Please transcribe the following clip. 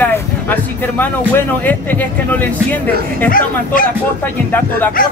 Así que hermano, bueno, este es que no le enciende. Estamos en toda costa y en toda costa.